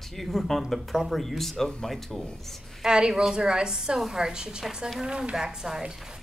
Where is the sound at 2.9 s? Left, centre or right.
Centre.